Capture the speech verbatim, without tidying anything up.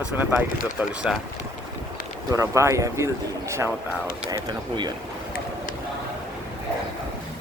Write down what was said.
Pasok na tayo dito, tol, sa Surabaya Building. Shout out. Ito na po yun.